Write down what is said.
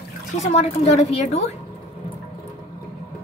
See, some water comes out of here too.